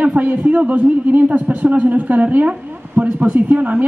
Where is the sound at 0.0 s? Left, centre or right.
Right.